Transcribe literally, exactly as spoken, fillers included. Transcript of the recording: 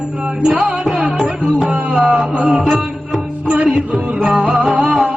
ಜ್ಞಾನ ಕೊಡುವ ಮಂತ್ರ ಸ್ಮರಿಸು.